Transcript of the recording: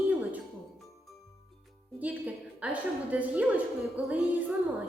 Гілочку. Дітки, а що буде з гілочкою, коли її зламають?